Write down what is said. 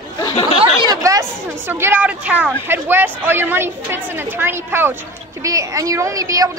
I'm already the best, so get out of town. Head west, all your money fits in a tiny pouch and you'd only be able to